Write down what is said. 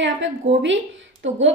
यहाँ पे गोभी। तो गोभी।